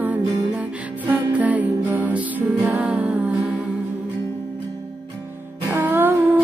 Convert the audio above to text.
फकाइ बसुला।